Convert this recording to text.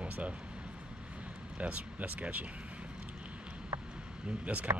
Stuff. That's sketchy. That's kind